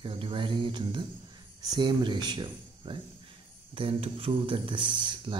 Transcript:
You are dividing it in the same ratio, right? Then to prove that this